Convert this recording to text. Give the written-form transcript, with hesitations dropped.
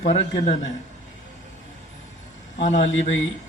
பறக்கின்றன. ஆனால் இவை